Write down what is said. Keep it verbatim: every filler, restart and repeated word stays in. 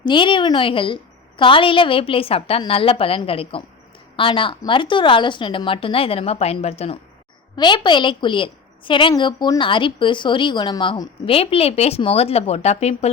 நீரிழிவு நோய்கள் காலையில் வேப்பிலை சாப்பிட்டா நல்ல பலன் கிடைக்கும். ஆனால் மருத்துவர் ஆலோசனையிட மட்டும்தான் இதை நம்ம பயன்படுத்தணும். வேப்ப இலை குளியல். சிரங்கு, புண், அரிப்பு, சொறி குணமாகும். வேப்பிலை பேஸ்ட் முகத்தில் போட்டால் பிம்பிள்.